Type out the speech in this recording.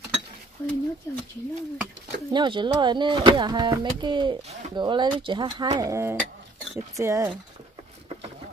Nhớ chỉ lo nè, là hai mấy cái gỗ lấy chỉ hai hai cái gì.